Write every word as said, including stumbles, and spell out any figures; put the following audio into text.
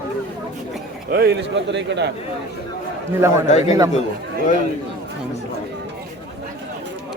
ওই ইলিশ কত রে কটা? নিলাম হয় না, নিলাম। ওই।